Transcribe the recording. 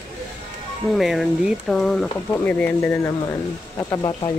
Anong meron dito? Naku po, merienda na naman. Tataba tayo.